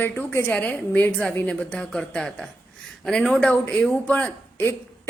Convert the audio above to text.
Two કે જ્યારે meds આવીને બધા કરતા હતા. અને નો ડાઉટ એવું પણ એક.